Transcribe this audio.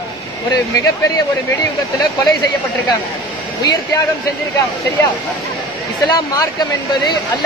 ஒரு மிகப்பெரிய ஒரு வெடி விபத்துல கொலை செய்யப்பட்டிருக்காங்க, உயிர் தியாகம் செஞ்சிருக்காங்க. சரியா? இஸ்லாம் மார்க்கம் என்பது.